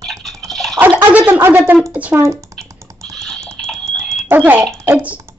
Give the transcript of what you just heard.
I'll get them, I'll get them. It's fine. Okay, it's...